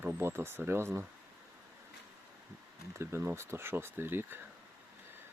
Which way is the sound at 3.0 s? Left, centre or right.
Right.